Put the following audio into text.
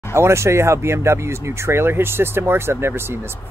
I want to show you how BMW's new trailer hitch system works. I've never seen this before.